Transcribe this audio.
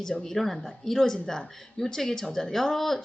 기적이 일어난다, 이루어진다. 이 책의 저자 여러.